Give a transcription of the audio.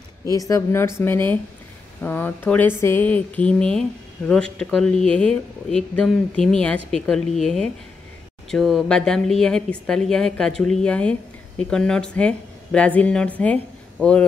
ये सब नट्स मैंने थोड़े से घी में रोस्ट कर लिए हैं, एकदम धीमी आंच पे कर लिए हैं। जो बादाम लिया है, पिस्ता लिया है, काजू लिया है, पिकन नट्स है, ब्राज़ील नट्स है और।